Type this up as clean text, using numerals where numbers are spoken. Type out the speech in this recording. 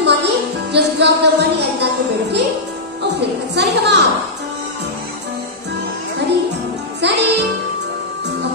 Money, just drop the money and not the bird, okay? Okay, Sunny, come out. Sunny, Sunny.